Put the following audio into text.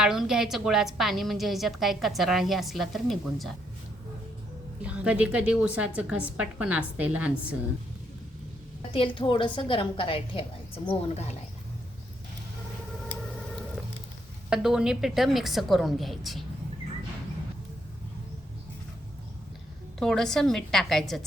गाळून घ्यायचं गुळाचं पाणी, म्हणजे ह्याच्यात काय कचराही असला तर निघून जात. कधी कधी ऊसाचं खसपाट पण असतंय लहानसं. तेल थोडंसं गरम करायला ठेवायचं मोहन घालायला. दोन्ही पिठं मिक्स करून घ्यायची. थोडंसं मीठ टाकायचं.